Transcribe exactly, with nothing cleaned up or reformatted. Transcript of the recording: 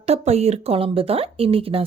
தட்டைப்பயிர் குழம்பு தான் இன்றைக்கி நான்.